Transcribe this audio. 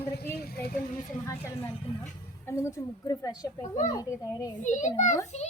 అందరికీ అయితే మేము సింహాచలం వెళ్తున్నాం. అందుగురించి ముగ్గురు ఫ్రెష్ అప్ అయిపోయి నీట్గా తయారై వెళ్ళిపోతున్నాము.